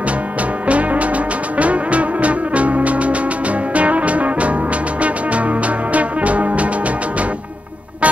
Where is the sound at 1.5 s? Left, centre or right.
Right.